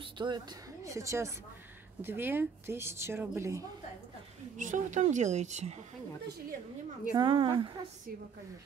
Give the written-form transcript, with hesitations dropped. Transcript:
Стоит сейчас 2000 рублей. Что вы там делаете? Нет, ну так красиво, конечно.